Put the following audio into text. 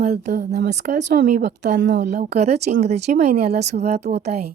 नमस्कार स्वामी भक्तांनो, लवकरच इंग्रजी महिन्याला सुरुवात होत आहे.